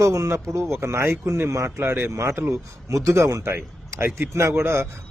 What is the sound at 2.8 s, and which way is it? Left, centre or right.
Speech, right.